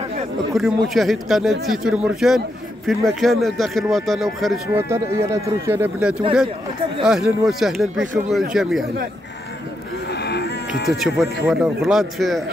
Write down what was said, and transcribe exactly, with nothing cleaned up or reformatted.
كل مشاهد قناة زيتون مرجان في المكان داخل الوطن أو خارج الوطن، عيالات رجال بنات ولاد، أهلا وسهلا بكم جميعا. كي تشوفوا هاد الحوالة الغلاط في.